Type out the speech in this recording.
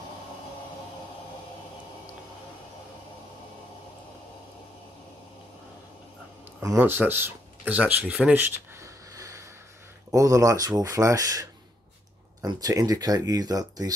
And once that's is actually finished, all the lights will flash and to indicate you that the